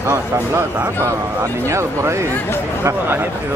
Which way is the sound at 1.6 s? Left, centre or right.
Right.